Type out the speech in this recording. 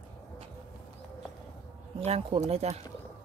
ย่างขุ่นเลยจ้ะ